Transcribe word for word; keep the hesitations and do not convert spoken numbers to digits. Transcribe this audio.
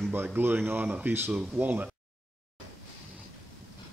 By gluing on a piece of walnut.